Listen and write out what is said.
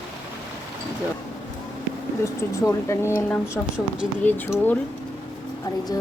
দুষ্টু ঝোলটা নিয়ে এলাম, সব সবজি দিয়ে ঝোল। আর এই যে।